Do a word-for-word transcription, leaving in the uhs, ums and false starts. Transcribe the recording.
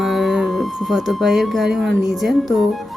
ফুফাতো ভাইয়ের গাড়ি, ওনার নিজের। তো।